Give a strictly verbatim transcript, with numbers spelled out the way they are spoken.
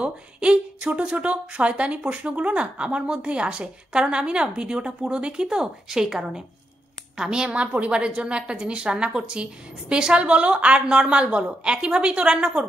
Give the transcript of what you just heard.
এই ছোট ছোট শয়তানি প্রশ্নগুলো না আমার মধ্যেই আসে, কারণ আমি না ভিডিওটা পুরো দেখি তো, সেই কারণে। আমি আমার পরিবারের জন্য একটা জিনিস রান্না করছি, স্পেশাল বলো আর নর্মাল বলো, একইভাবেই তো রান্না করব।